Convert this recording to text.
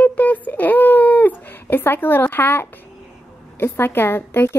This is. It's like a little hat. It's like a,